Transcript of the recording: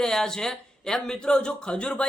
રહ્યા છે. એમ મિત્રો, જો ખજૂરભાઈ.